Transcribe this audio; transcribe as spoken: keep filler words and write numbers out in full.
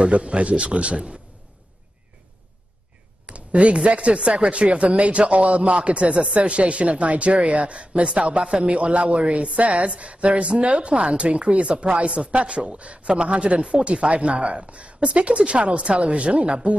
Product pricing is concerned. The Executive Secretary of the Major Oil Marketers Association of Nigeria, Mister Obafemi Olawore, says there is no plan to increase the price of petrol from a hundred and forty-five naira. We're speaking to Channels Television in Abuja.